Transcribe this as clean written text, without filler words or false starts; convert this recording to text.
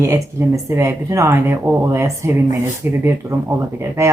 Etkilemesi ve bütün aile o olaya sevinmeniz gibi bir durum olabilir. Veya